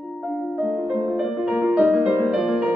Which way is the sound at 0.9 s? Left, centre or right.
Centre.